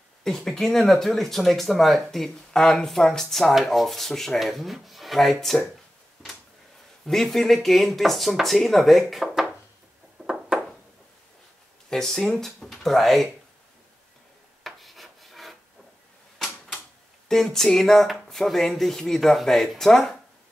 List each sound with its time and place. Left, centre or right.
0.2 s speech: centre
6.2 s a sound: centre
7.1 s speech: centre
10.2 s a sound: centre
11.9 s speech: centre
14.6 s rub: centre
16.3 s typewriter: centre
17.3 s speech: centre